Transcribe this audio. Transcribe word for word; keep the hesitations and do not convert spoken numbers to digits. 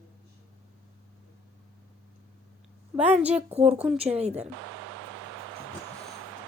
Bence korkunç eve gidelim.